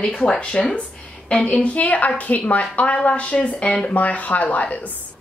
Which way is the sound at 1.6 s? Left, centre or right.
Left.